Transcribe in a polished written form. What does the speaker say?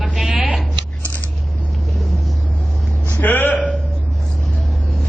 แก คือ